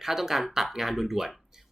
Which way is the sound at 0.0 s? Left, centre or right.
Centre.